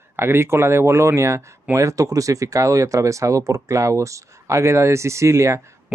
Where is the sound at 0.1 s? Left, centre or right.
Right.